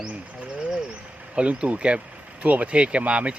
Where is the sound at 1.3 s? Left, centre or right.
Right.